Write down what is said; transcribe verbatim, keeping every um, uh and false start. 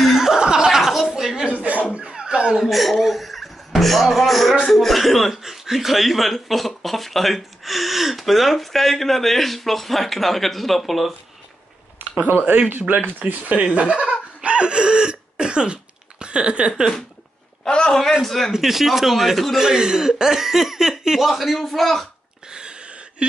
Ja, godver, ik wist het gewoon. Kalm op. Oh, gewoon even rustig. Jongens, ik ga hier bij de vlog afsluiten. Bedankt voor het kijken naar de eerste vlog van mijn kanaal. Ik heb de snappelach. We gaan nog eventjes Black Ops drie spelen. Hallo mensen! Je ziet hem niet. Het goede leven. Vlag, een nieuwe vlag!